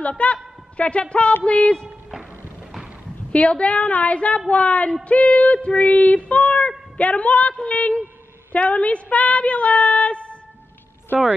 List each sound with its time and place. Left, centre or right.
0.2 s a woman's voice: left
3.3 s speech: left